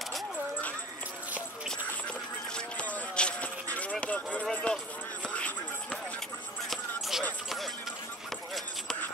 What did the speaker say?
Get Lorenzo, get Lorenzo.